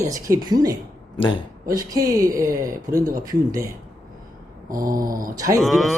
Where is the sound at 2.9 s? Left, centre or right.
Centre.